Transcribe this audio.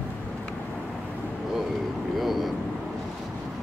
I don't even be on that.